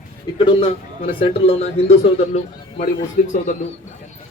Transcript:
ఇక్కడున్న మన సెంటర్లో ఉన్న హిందూ సోదరులు మరియు ముస్లిం సోదరులు.